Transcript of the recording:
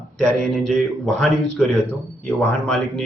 ત્યારે એને જે વાહન યુઝ કર્યો હતો એ વાહન માલિકને.